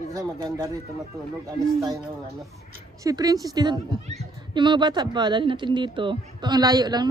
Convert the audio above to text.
Kasi maganda rito matulog. Alis tayo ng ano. Si Princess dito. Yung mga bata pa, dali natin dito. Ang layo lang.